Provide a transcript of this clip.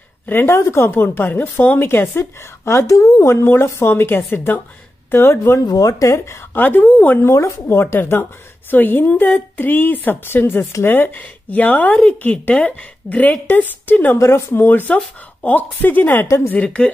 ரெண்டாவது காம்பவுண்ட் பாருங்க, formic acid, அதுவும் 1 mole of formic acid தான். Third one water, அதுவும் 1 mole of water தான். ஸோ இந்த 3 சப்ஸ்டன்சஸ்ல யாருக்கிட்ட greatest number of moles of oxygen atoms இருக்கு?